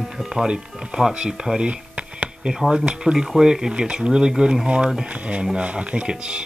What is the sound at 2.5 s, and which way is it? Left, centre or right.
Speech, centre.